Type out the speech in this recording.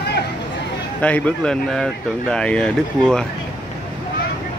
Đây, bước lên tượng đài Đức Vua.